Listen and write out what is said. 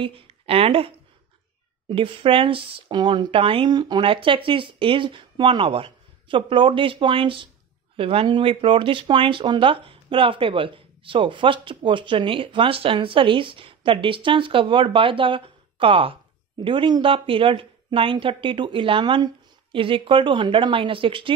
And difference on time on x-axis is 1 hour. So plot these points. When we plot these points on the graph table, so first answer is the distance covered by the car during the period 9:30 to 11 is equal to 100 minus 60.